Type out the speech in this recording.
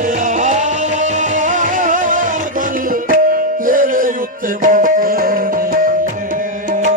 गल तेरे उत्ते मुकनी।